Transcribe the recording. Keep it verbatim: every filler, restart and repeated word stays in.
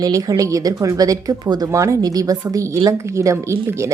நிலைகளை எதிர்கொள்வதற்கு போதுமான நிதி வசதி இலங்கையிடம் இல்லை என.